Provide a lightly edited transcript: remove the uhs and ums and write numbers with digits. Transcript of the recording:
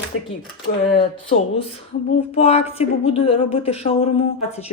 Такий соус був по акції, бо буду робити шаурму.